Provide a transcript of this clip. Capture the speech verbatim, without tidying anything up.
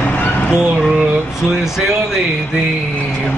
Por su deseo de, de